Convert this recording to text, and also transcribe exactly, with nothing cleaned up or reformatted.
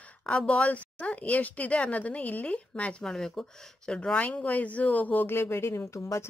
ಆ ಬಾಲ್ಸ್ನ ಎಷ್ಟಿದೆ ಅನ್ನೋದನ್ನ ಇಲ್ಲಿ ಮ್ಯಾಚ್ ಮಾಡಬೇಕು. So drawing wise ಹೋಗಲೇಬೇಡಿ, ನಿಮ್ಗೆ ತುಂಬ.